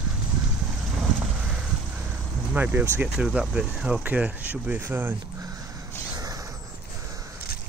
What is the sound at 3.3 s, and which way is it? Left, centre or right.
Speech, centre.